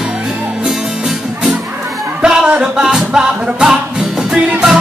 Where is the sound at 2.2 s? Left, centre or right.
Centre.